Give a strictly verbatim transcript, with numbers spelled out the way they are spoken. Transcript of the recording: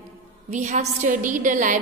We have studied the library.